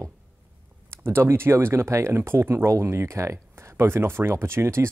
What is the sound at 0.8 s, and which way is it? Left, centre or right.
Speech, right.